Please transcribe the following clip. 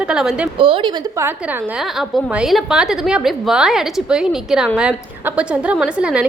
வந்து ஓடி வந்து பார்க்குறாங்க. அப்போ மயிலை பார்த்ததுமே அப்படியே வாய் அடைச்சு போய் நிற்கிறாங்க. அப்போ சந்திரா மனசுல.